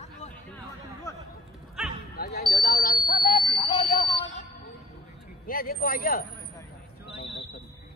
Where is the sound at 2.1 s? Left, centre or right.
Left.